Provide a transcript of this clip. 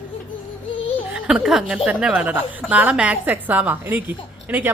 എനക്ക് അങ്ങനെ തന്നെ വേണ്ടടാ. നാളെ മാത്സ് എക്സാമാ. എണീക്ക് എണീക്ക്.